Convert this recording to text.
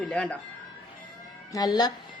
ഇല്ല കണ്ടോ, നല്ല.